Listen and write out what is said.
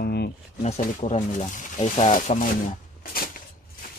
Nasa likuran nila, ay sa kamay niya.